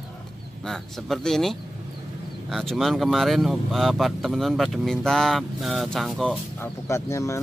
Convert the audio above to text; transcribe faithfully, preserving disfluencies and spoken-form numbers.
Nah, seperti ini. Nah, cuman kemarin uh, teman-teman pada minta uh, cangkok alpukatnya mana.